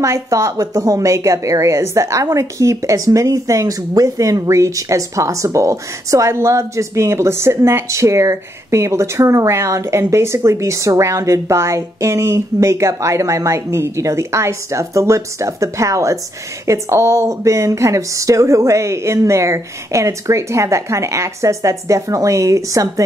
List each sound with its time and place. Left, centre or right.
0.0 s speech: right